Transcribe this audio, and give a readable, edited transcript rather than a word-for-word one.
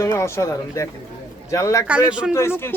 অসাধারণ, দেখেন যার লাগবে দ্রুত কালেকশনগুলো। স্ক্রিন।